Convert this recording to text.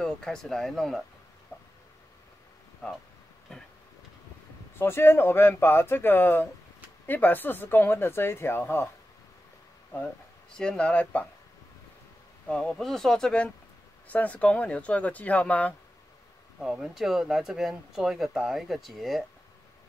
就开始来弄了。好，首先我们把这个140公分的这一条哈，先拿来绑。我不是说这边30公分有做一个记号吗？我们就来这边做一个打一个结。